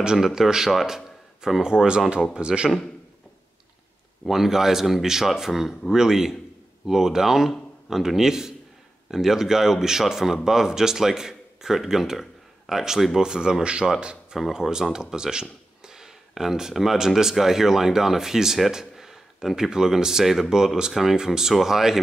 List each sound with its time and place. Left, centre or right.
0.2 s speech: centre
4.3 s speech: centre
13.2 s speech: centre